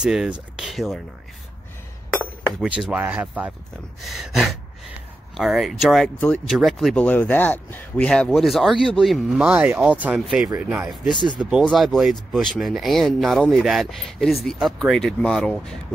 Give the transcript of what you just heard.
This is a killer knife, which is why I have 5 of them. All right, directly below that, we have what is arguably my all-time favorite knife. This is the Bullseye Blades Bushman, and not only that, it is the upgraded model.